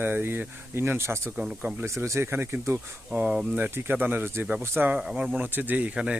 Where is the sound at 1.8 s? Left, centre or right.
Right.